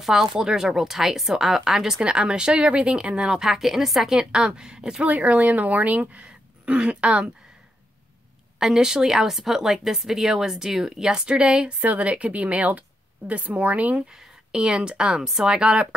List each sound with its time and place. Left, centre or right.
0.0 s speech: centre
5.1 s speech: right
8.5 s speech: centre; by 14.0 s right
14.1 s speech: centre